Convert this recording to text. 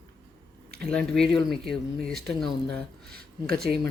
ఇలాంటి వీడియోలు మీకు మీ ఇష్టంగా ఉందా, ఇంకా చేయమంటారా?